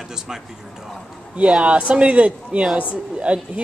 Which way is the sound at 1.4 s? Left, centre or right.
Right.